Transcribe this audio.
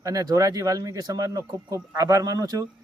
અને ધોરાજી વાલ્મીકી સમાજનો ખૂબ ખૂબ આભાર માનું છું.